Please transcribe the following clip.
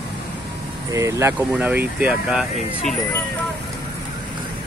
La Comuna 20 acá en Siloé.